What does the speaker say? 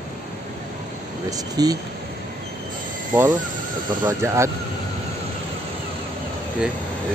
Reski Mall, perbelanjaan. Okey.